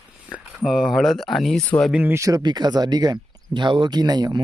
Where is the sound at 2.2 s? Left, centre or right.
Right.